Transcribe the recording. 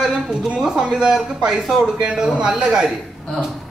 പുതുമുഖ സംവിധായകർക്ക് പൈസ കൊടുക്കേണ്ടത് നല്ല കാര്യം.